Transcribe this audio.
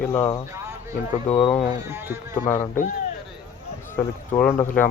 ఇలా ఇంత దూరం తిప్పుతున్నారండి. అసలు చూడండి అసలు.